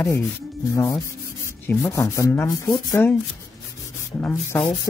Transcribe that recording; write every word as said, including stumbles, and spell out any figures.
Thì nó chỉ mất khoảng tầm năm phút đấy, năm sáu phút.